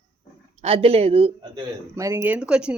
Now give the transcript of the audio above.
అద్దె లేదు. అద్దె లేదు. మరి ఇంకెందుకు వచ్చింది?